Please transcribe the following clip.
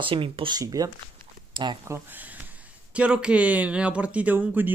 Semi impossibile. Ecco. Chiaro che nella partita comunque di